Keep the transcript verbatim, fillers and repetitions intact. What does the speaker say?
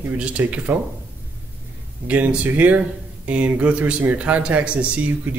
You would just take your phone, get into here, and go through some of your contacts and see who could